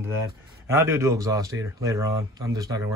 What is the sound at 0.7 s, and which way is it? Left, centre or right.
Speech, centre.